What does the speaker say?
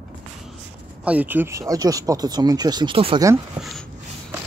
Hi YouTubes, I just spotted some interesting stuff again.